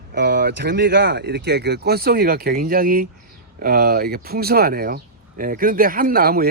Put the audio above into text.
장미가 이렇게 그 꽃송이가 굉장히 이게 풍성하네요. 예, 그런데 한 나무에